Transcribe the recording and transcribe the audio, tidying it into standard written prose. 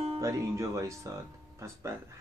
ولی اینجا وایستاد. پس.